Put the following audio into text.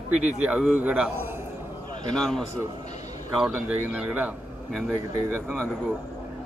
PTC అవి కూడా unanimous కావటం జరిగిందని కూడా నేను అందరికీ తెలియజేస్తాను. అందుకు.